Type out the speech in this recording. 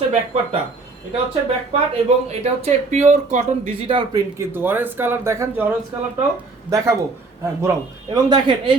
ব্যাকপার্টটা, এটা হচ্ছে ব্যাকপার্ট এবং এটা হচ্ছে pure cotton digital print. কিন্তু অরেঞ্জ কালার দেখেন, যে অরেঞ্জ কালারটাও দেখাবো, হ্যাঁ ঘোরাও। এবং দেখেন এই